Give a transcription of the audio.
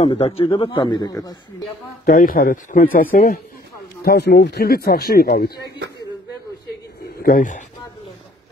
რამე დაგჭირდებათ დამირეკეთ. გაიხარეთ თქვენც ასევე. თავს მოუფრთხილდით, სახლში იყავით. შეგიწიროს ბებო, შეგიწიროს. გაიხარეთ. მადლობა.